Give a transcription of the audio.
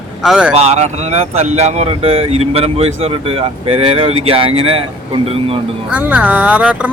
അതെ. അപ്പൊ ആറാട്ടനെ തല്ലാന്ന് പറഞ്ഞിട്ട് ഇരുമ്പനം ബോയ്സ് പറഞ്ഞിട്ട് പെരേര ഒരു ഗ്യാങ്ങിനെ കൊണ്ടുവരുന്നുണ്ടെന്ന്. അല്ല, ആറാട്ടൻ.